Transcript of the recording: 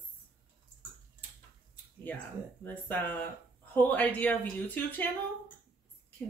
Yeah, this whole idea of a YouTube channel can